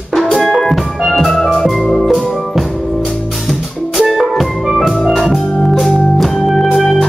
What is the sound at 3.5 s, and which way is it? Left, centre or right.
Music, centre.